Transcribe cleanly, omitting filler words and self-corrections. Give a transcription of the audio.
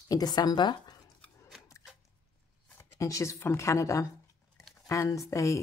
in December, and she's from Canada, and they